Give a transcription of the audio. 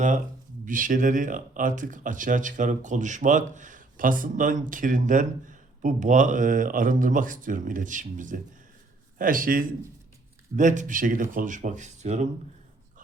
Bir şeyleri artık açığa çıkarıp konuşmak, pasından kirinden arındırmak istiyorum iletişimimizi. Her şeyi net bir şekilde konuşmak istiyorum.